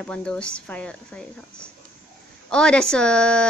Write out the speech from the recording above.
On those fire cards. Oh, there's a.